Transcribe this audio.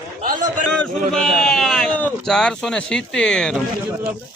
470.